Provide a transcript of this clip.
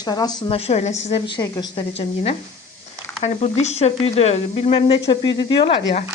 Aslında şöyle size bir şey göstereceğim yine. Hani bu diş çöpüydü, bilmem ne çöpüydü diyorlar ya.